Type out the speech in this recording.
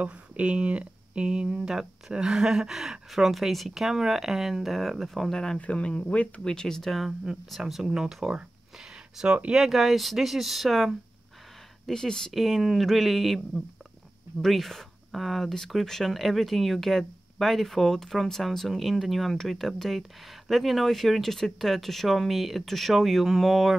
In that front-facing camera and the phone that I'm filming with, which is the Samsung Note 4. So yeah, guys, this is in really brief description everything you get by default from Samsung in the new Android update. Let me know if you're interested to show you more.